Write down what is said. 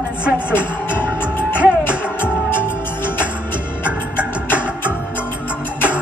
And sexy. Hey!